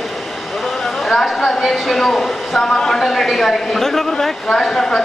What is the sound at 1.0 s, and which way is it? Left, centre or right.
A woman's voice, centre.